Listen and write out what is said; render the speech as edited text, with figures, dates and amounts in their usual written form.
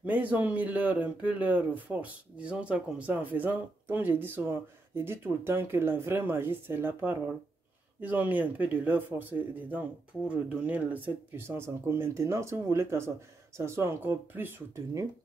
Mais ils ont mis un peu leur force, disons ça comme ça, en faisant, comme je dis souvent, je dis tout le temps que la vraie magie, c'est la parole. Ils ont mis un peu de leur force dedans pour donner cette puissance encore. Maintenant, si vous voulez que ça soit encore plus soutenu,